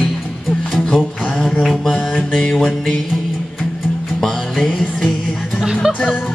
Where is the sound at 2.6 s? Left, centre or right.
Centre.